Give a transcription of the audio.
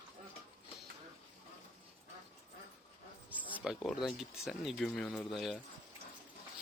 Bak oradan gitti, sen niye gömüyorsun orada ya?